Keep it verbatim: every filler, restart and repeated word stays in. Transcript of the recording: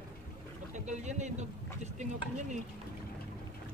Matagal yan eh. Nag-testing ako niyan eh.